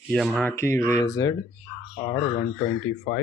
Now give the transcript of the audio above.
Yamaha की RayZR 125।